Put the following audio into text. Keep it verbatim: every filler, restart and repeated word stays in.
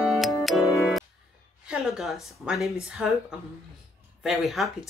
Hello guys, my name is Hope. I'm very happy.